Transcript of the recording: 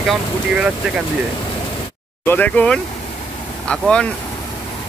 কেমন ফুটিয়ে বেরোচ্ছে এখান দিয়ে। তো দেখুন এখন।